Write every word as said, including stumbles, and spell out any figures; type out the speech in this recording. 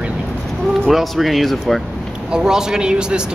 What else are we gonna use it for? Oh, we're also gonna use this to